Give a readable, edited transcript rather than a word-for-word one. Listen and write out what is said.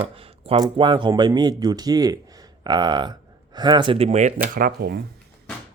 ความกว้างของใบมีดอยู่ที่5เซนติเมตรนะครับผม